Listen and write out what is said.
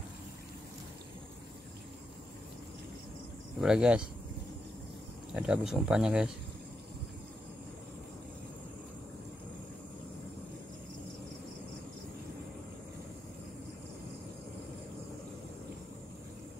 Coba lagi guys. Ada habis umpannya guys.